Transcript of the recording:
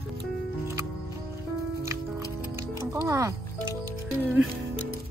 Không có ngon.